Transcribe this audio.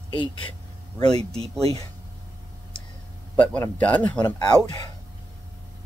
Ache really deeply. But when I'm done, when I'm out,